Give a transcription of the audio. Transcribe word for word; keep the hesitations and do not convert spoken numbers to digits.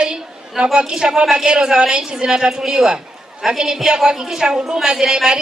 Na kuhakikisha kwamba kero za wananchi zinatatuliwa, lakini pia kuhakikisha huduma zinaimarika.